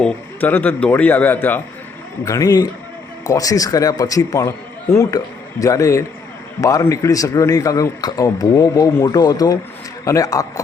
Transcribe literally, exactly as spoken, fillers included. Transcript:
તરત જ દોડી આવ્યા હતા. ઘણી કોશિશ કર્યા પછી પણ ઊંટ જ્યારે બહાર નીકળી શક્યો નહીં, કારણ કે ભૂવો બહુ મોટો હતો અને આખો.